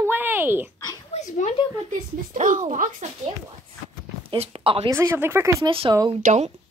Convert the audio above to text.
Away! I always wondered what this mystery box up there was. It's obviously something for Christmas, so don't.